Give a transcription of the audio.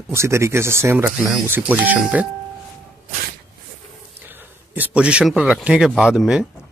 उसी तरीके से सेम रखना है उसी पोजीशन पे। इस पोजीशन पर रखने के बाद में।